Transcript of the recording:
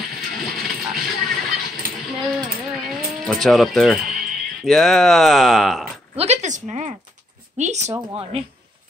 Watch out up there. Yeah! Look at this map. We so won.